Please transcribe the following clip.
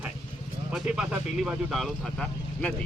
થાય પછી પાછા પેલી બાજુ ઢાળું થતા નથી.